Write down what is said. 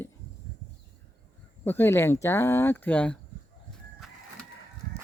บ่เคยแล้งจักเทื่อ